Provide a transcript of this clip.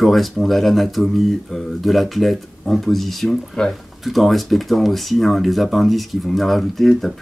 Correspondent à l'anatomie de l'athlète en position, tout en respectant aussi, hein, les appendices qui vont venir ajouter. Tu n'as plus.